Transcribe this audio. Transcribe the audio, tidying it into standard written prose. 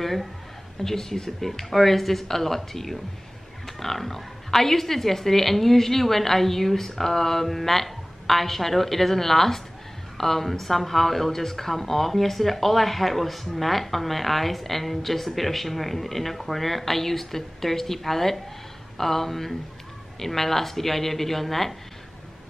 I just use a bit. Or is this a lot to you? I don't know. I used this yesterday, and usually when I use a matte eyeshadow, it doesn't last. Somehow it'll just come off. And yesterday all I had was matte on my eyes and just a bit of shimmer in the inner corner. I used the Thirsty palette. In my last video, I did a video on that.